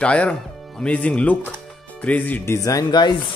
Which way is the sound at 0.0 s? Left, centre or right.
Centre.